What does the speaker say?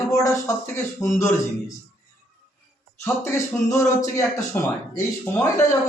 লেখাপড়াটা সব থেকে সুন্দর জিনিস, সব থেকে সুন্দর হচ্ছে কি একটা সময়। এই সময়টা যখন।